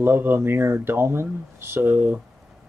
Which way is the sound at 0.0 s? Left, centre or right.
Right.